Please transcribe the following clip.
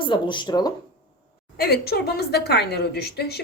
Buluşturalım. Evet, çorbamız da kaynara düştü. Şimdi